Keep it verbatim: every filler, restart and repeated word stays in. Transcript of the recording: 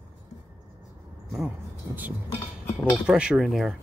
Oh, that's some, a little pressure in there.